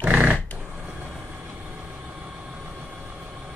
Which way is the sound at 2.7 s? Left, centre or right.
Right.